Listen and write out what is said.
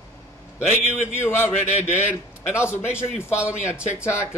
Thank you if you already did. And also, make sure you follow me on TikTok.